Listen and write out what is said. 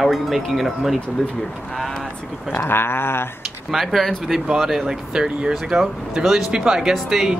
How are you making enough money to live here? Ah, that's a good question. My parents, they bought it like 30 years ago. The religious people, I guess they